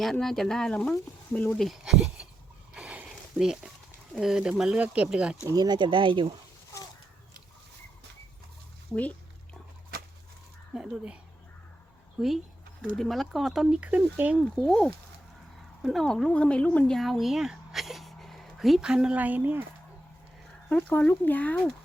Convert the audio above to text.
น่าจะได้แล้วมั้งไม่รู้ดิ นี่ เออเดี๋ยวมาเลือกเก็บดีกว่าอย่างนี้น่าจะได้อยู่ วิ เนี่ยดูดิ วิดูดิมะละกอต้นนี้ขึ้นเองหู มันออกลูกทำไมลูกมันยาวเงี้ย เฮ้ยพันธุ์อะไรเนี่ย มะละกอลูกยาว